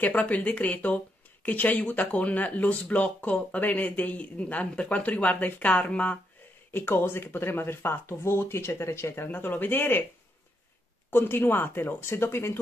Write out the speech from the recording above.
Che è proprio il decreto che ci aiuta con lo sblocco, va bene, per quanto riguarda il karma e cose che potremmo aver fatto, voti, eccetera, eccetera. Andatelo a vedere, continuatelo. Se dopo i 21